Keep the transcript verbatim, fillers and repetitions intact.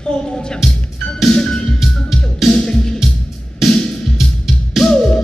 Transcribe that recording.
土土将，土土天气，他阁叫土天气。